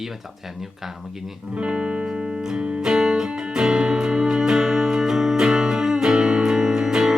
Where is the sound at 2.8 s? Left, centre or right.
Centre.